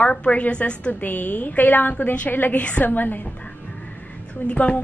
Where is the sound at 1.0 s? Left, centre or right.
Left.